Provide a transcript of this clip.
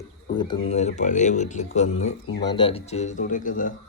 വീട്ടിൽ നിന്ന് നേരെ പഴയ വീട്ടിലേക്ക് വന്ന് ഉമ്മാന്റെ അടിച്ചു വരുത്തോടെയൊക്കെ ഇതാ.